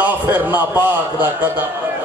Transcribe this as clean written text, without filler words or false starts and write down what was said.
کافر ناپاک دا قدم۔